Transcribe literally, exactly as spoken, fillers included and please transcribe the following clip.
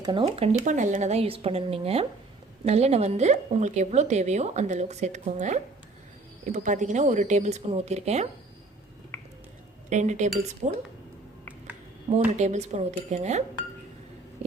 சேர்க்கணும். கண்டிப்பாக நல்லெண்ணெய் தான் யூஸ் பண்ணணும். நீங்கள் நல்லெண்ணெய் வந்து உங்களுக்கு எவ்வளோ தேவையோ அந்த அளவுக்கு சேர்த்துக்கோங்க. இப்போ பார்த்தீங்கன்னா ஒரு டேபிள் ஸ்பூன் ஊற்றிருக்கேன், ரெண்டு டேபிள் ஸ்பூன், மூணு டேபிள் ஸ்பூன் ஊற்றிருக்கேங்க.